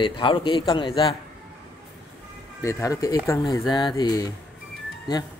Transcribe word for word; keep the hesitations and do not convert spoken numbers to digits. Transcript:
Để tháo được cái e căng này ra, để tháo được cái e căng này ra thì nhé.